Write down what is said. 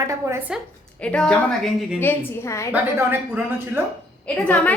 জামাটা পরেছে, এটা জামা না, গেঞ্জি, গেঞ্জি। গেঞ্জি, হ্যাঁ। বাট এটা অনেক পুরনো ছিল। এটা জামাই।